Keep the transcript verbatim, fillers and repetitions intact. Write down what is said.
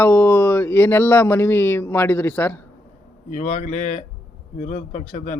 ತಾವು ಏನೆಲ್ಲ ಮನವಿ ಮಾಡಿದ್ರಿ ಸರ್? ಇವಾಗಲೇ ವಿರೋಧ ಪಕ್ಷದ.